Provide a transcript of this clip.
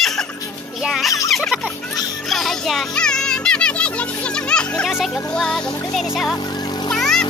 Ya, ya. Nej nyob saib kuv mus ua, kuv mus ntub dej nej saib os.